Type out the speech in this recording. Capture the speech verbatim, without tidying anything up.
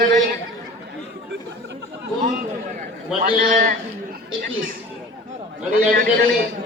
गुण वाटलेला एकवीस आणि या ठिकाणी.